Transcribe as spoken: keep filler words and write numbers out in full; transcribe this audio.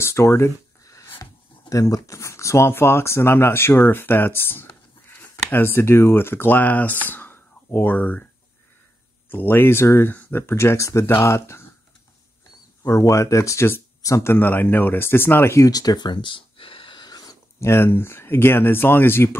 Distorted than with Swampfox, and I'm not sure if that's has to do with the glass or the laser that projects the dot or what. That's just something that I noticed. It's not a huge difference. And again, as long as you